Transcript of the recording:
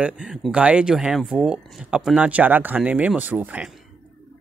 गाय जो हैं वो अपना चारा खाने में मसरूफ़ हैं।